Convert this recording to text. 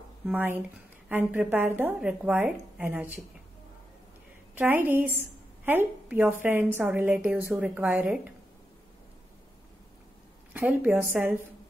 mind and prepare the required energy. Try these. Help your friends or relatives who require it. Help yourself.